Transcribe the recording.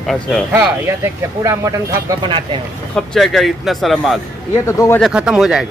अच्छा। हाँ, यह देखिए पूरा मटन खप खप बनाते हैं। खप जाएगा इतना सारा माल? ये तो 2 बजे खत्म हो जाएगा।